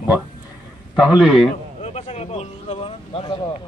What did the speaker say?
বাহ, তাহলে।